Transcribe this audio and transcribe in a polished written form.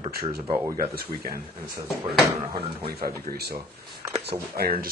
Temperature is about what we got this weekend, and it says put it down at 125 degrees. So iron just.